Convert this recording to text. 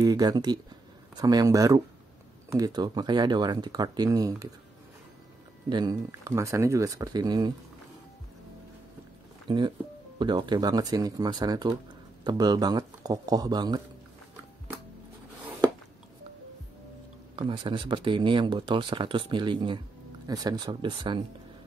Diganti sama yang baru gitu. Makanya ada warranty card ini gitu. Dan kemasannya juga seperti ini nih. Ini udah oke banget sih ini, kemasannya tuh tebel banget, kokoh banget. Kemasannya seperti ini yang botol 100 ml nya Essence of the Sun.